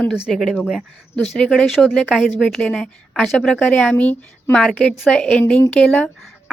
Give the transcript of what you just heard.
दुसरीकडे बघूया. दुसरीकडे शोधले, काहीच भेटले नाही. अशा प्रकारे आम्ही मार्केटचं एंडिंग केलं.